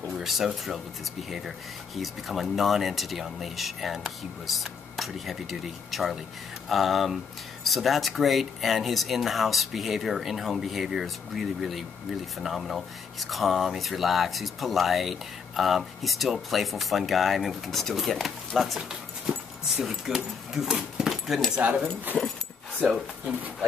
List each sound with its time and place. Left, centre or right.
0.2 s speech: centre
2.0 s speech: centre
21.5 s speech: right